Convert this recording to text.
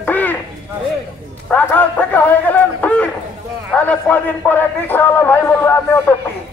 পীর, রাখাল থেকে হয়ে গেলেন পীর। তাহলে কয়দিন পরে এক রিক্সাওয়ালা ভাই বলবে আমিও তো পীর।